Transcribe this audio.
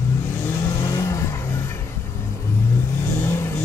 (no speech)